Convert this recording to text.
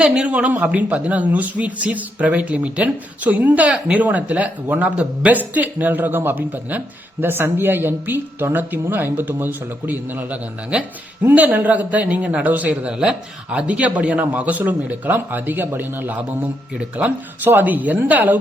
நிறுவனம் அப்படின்னு பார்த்தீங்கன்னா நுஸ்வீட் seeds private limited. So இந்த நிறுவனத்தில் one of the best நெல் ரகம் அப்படின்னு பார்த்தீங்கன்னா இந்த சந்தியா NP 9359 சொல்லக்கூடிய இந்த நெல் ரகம் தாங்க. இந்த நெல் ரகத்தை நீங்க நடவு செய்யறதால அதிகப்படியான மகசூலும் எடுக்கலாம், அதிகப்படியான லாபமும் எடுக்கலாம். ஸோ அது எந்த அளவுக்கு